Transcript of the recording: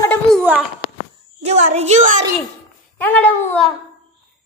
അങ്ങോട്ട് പോവാ? ഇജ്ജ് പറ, ഇജ്ജ് പറ, ഞങ്ങടെ പോവാ.